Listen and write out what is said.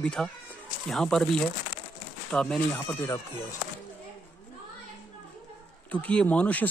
भी था, यहाँ पर भी है, तो अब मैंने यहाँ पर भी रब किया इसको, क्योंकि ये मोनोशियस।